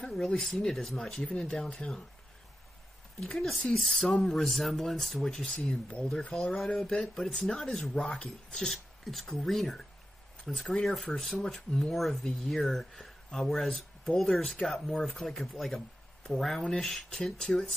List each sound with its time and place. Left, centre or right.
0.0 s speech: centre
1.3 s speech: left
3.3 s speech: centre
8.6 s speech: centre